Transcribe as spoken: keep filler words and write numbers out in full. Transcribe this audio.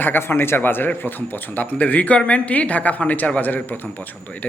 Dhaka furniture বাজারের প্রথম পছন্দ। আপনাদের রিকোয়ারমেন্টই ঢাকা ফার্নিচার বাজারের প্রথম পছন্দ। এটা।